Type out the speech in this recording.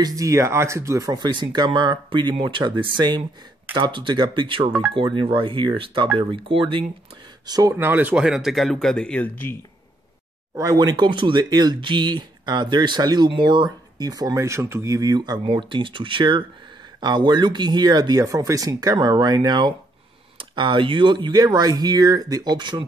Here's the access to the front-facing camera, pretty much at the same. Tap to take a picture, recording right here, stop the recording. So now let's go ahead and take a look at the LG. All right, when it comes to the LG, there's a little more information to give you and more things to share. We're looking here at the front-facing camera right now. You get right here the option